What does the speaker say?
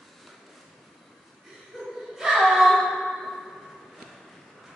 Hello.